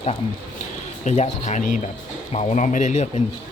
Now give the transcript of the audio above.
ตาม ระยะสถานีแบบเหมาเนาะไม่ได้เลือกเป็น